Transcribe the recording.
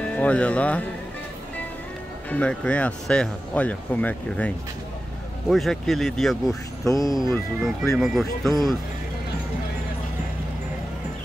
Olha lá como é que vem a serra, olha como é que vem. Hoje é aquele dia gostoso, um clima gostoso.